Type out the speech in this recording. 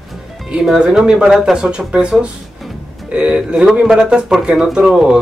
Y me las dieron bien baratas, 8 pesos. Le digo bien baratas porque en otros